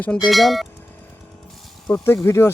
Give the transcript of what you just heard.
পেয়ে যান। প্রত্যেক ভিডিওর।